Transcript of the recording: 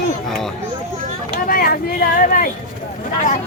হ্যাঁ।